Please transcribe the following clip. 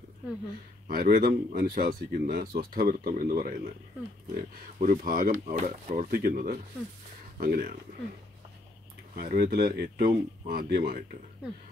ആയുർവേദം അനുശാസിക്കുന്ന സ്വസ്ഥവൃത്തം എന്ന് പറയുന്ന ഒരു ഭാഗം അവിടെ പ്രവർത്തിക്കുന്നത് അങ്ങനെയാണ്. ആയുർവേദത്തിൽ ഏറ്റവും ആദ്യമായിട്ട്